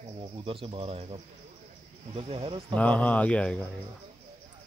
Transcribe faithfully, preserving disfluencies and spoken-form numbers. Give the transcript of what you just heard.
वो उधर से बाहर आएगा, उधर से है रास्ता। हाँ हाँ आगे आएगा आएगा।